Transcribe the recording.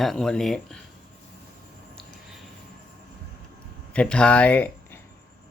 งวดนี้ ท้ายๆ